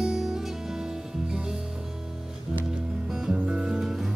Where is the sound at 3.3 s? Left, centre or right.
Centre.